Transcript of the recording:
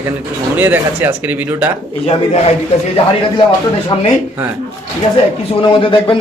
এখানে একটু ঘুরিয়ে দেখাচ্ছি আজকের এই ভিডিওটা। এই যে আমি দেখাই দিতেছি, এই যে হাড়িটা দিলাম আপনাদের সামনেই। হ্যাঁ। ঠিক আছে, কিছুক্ষণের মধ্যে দেখবেন।